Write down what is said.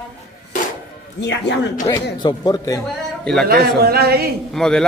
Mira, diablo, el pastel. Soporte. Y la queso. Modelaje ahí. Modelaje.